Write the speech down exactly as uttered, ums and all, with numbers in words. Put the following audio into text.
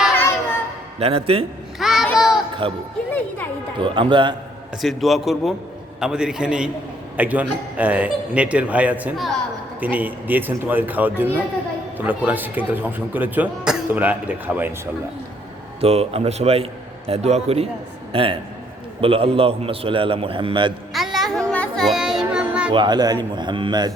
ডান হাতে খাবো। তো আমরা আজকে দোয়া করব। আমাদের এখানেই একজন নেটের ভাই আছেন, তিনি দিয়েছেন তোমাদের খাওয়ার জন্য। তোমরা কোরআন শিক্ষা ক্লাসে অংশগ্রহণ করেছো, তোমরা এটা খাবা ইনশাল্লাহ। তো আমরা সবাই দোয়া করি। হ্যাঁ, বলো আল্লাহুম্মা সাল্লি আলা মুহাম্মাদ ওয়া আলা আলি মুহাম্মাদ।